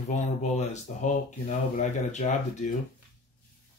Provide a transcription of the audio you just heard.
Invulnerable as the Hulk, you know, but I got a job to do.